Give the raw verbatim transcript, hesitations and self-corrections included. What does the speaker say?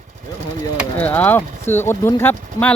เออเอาซื้ออุดหนุนครับมา